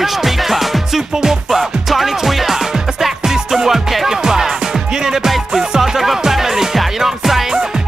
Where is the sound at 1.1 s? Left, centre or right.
Right.